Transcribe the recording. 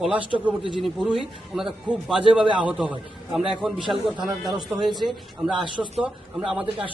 পলাশ চক্রবর্তী যিনি পুরোহিত, ওনারা খুব বাজেভাবে আহত হয়। আমরা এখন বিশালগড় থানার দ্বারস্থ হয়েছে। আমরা আশ্বস্ত, আমরা আমাদেরকে।